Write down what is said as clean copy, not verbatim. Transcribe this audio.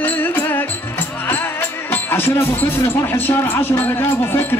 عشان أبو فكري فرح شهر 10 اللي جاي أبو فكري.